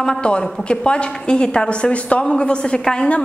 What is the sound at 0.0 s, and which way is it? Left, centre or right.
A woman's voice, left.